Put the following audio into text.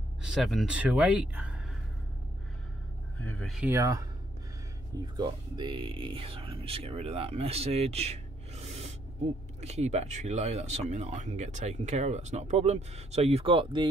728. Over here, you've got the, so let me just get rid of that message. Ooh, key battery low, that's something that I can get taken care of, that's not a problem. So you've got the